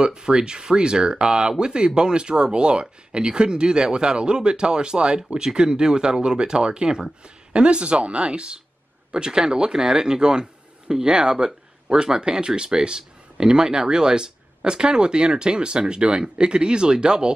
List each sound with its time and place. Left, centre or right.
0.0 s speech: centre